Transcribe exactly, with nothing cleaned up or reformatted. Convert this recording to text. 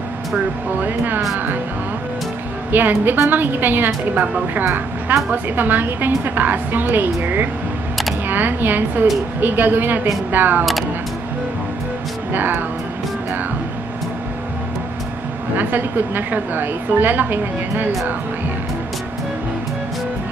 Purple na ano. Yan, di ba makikita nyo nasa ibabaw siya. Tapos, ito, makikita nyo sa taas yung layer. Ayan, yan. So, igagawin natin down. Down, down. Nasa likod na siya, guys. So, lalakihan nyo na lang. Ayan.